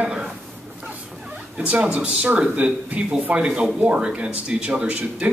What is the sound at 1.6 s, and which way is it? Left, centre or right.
A man's voice, right.